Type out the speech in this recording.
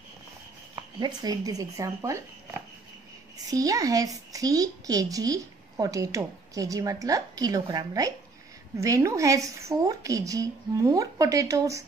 Let's read this example. Siya has 3 kg potato. Kg matlab kilogram, right? Venu has 4 kg more potatoes.